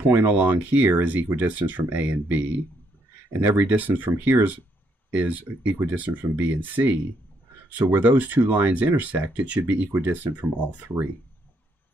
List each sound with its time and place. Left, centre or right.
0.0 s speech: right
3.5 s speech: right